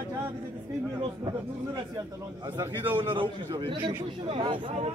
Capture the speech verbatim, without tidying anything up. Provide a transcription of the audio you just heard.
سخی ده ونه راوخیژوي.